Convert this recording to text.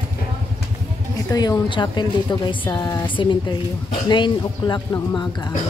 Ito yung chapel dito guys sa cemetery. 9 o'clock ng umaga ang